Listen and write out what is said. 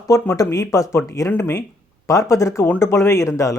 Passport மற்றும் இ passport இரண்டுமே பார்ப்பதற்கு ஒன்று போலவே இருந்தாலும்.